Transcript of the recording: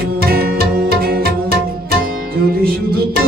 যদি শুধু।